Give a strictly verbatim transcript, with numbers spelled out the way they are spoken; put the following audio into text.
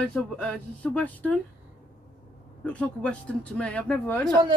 It's a, uh, is this a Western? Looks like a Western to me. I've never heard of It's one.